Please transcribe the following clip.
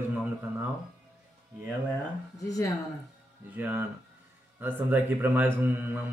O nome do canal. E ela é a Digiana. Digiana. Nós estamos aqui para mais um